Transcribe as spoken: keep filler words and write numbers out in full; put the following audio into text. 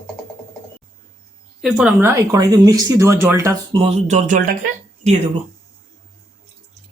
এরপর আমরা এই কড়াইতে মিক্সি ধোয়া জলটা জলটাকে দিয়ে দেবো।